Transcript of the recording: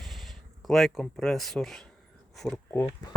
Клей, компресор, форкоп.